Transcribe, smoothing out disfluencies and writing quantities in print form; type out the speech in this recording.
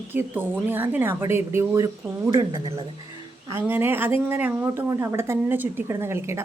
എനിക്ക് തോന്നി അതിനവിടെ എവിടെയോ ഒരു കൂടുണ്ടെന്നുള്ളത്. അങ്ങനെ അതിങ്ങനെ അങ്ങോട്ടും ഇങ്ങോട്ടും അവിടെ തന്നെ ചുറ്റിക്കിടന്ന് കളിക്കട്ടെ.